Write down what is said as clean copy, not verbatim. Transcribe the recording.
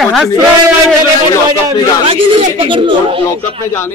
Lockup में जाने।